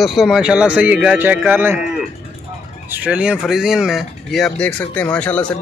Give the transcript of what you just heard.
दोस्तों माशाल्लाह से ये गाय चेक कर लें, ऑस्ट्रेलियन फ्रीजियन में ये आप देख सकते हैं माशाल्लाह से।